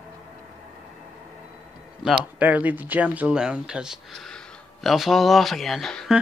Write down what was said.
No, better leave the gems alone, because they'll fall off again.